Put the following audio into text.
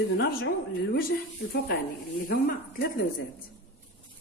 نرجعوا للوجه الفوقاني اللي هما ثلاث لوزات.